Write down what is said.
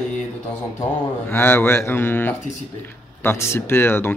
Et de temps en temps, Ah ouais, participer. Participer donc.